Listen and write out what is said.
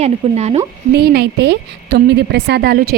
అనుకున్నాను. నేనైతే 9 ప్రసాదాలు.